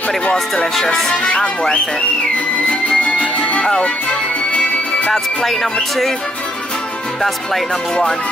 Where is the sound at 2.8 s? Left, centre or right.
Left.